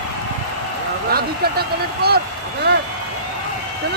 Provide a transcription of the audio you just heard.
দুই চারটা কানেক্ট কর।